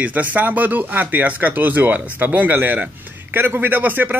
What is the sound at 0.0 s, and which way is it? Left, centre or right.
Speech, right.